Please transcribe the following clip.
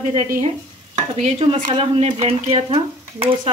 भी रेडी है। अब ये जो मसाला हमने ब्लेंड किया था वो।